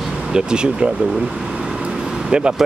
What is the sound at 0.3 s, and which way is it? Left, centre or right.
Speech, centre.